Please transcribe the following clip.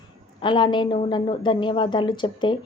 అలానే నువ్వు నన్ను ధన్యవాదాలు చెప్తే.